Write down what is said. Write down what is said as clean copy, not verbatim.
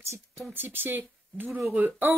ton petit pied douloureux.